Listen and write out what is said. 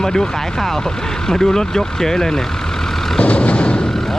มาดูขายข้าว มาดูรถยกเฉยเลยเนี่ย